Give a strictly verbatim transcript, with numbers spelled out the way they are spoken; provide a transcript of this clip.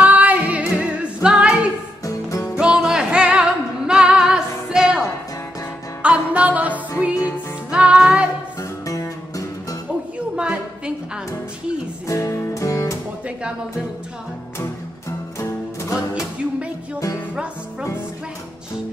Is life gonna have myself another sweet slice? Oh, you might think I'm teasing or think I'm a little tart, but if you make your crust from scratch,